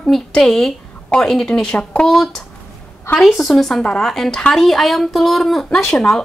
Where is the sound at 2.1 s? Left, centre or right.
Centre.